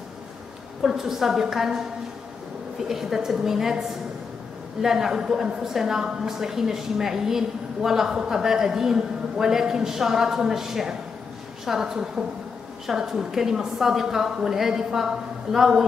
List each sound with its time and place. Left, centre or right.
0.8 s a woman's voice: centre
2.9 s a woman's voice: centre
4.8 s a woman's voice: centre